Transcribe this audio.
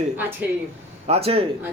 আছে। আছে।